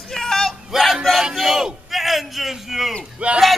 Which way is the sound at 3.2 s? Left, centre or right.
Right.